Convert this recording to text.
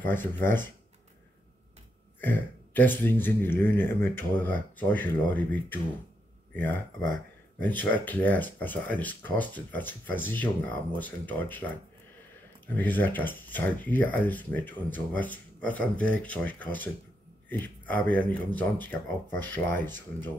Weißt du was? Deswegen sind die Löhne immer teurer, solche Leute wie du. Ja, aber wenn du erklärst, was er alles kostet, was die Versicherung haben muss in Deutschland, dann habe ich gesagt, das zahlt ihr alles mit und so, was an Werkzeug kostet. Ich habe ja nicht umsonst, ich habe auch Verschleiß und so.